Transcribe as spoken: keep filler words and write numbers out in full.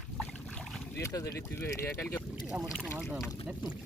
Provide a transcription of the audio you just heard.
দুই একটা যেটি থুবে হেডিয়া কালকে। আমার একটা মাছ ধরা দেখছো।